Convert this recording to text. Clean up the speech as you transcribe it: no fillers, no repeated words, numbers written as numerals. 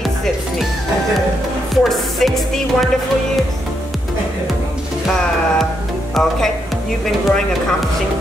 Sits me for 60 wonderful years. Okay, you've been growing, accomplishing.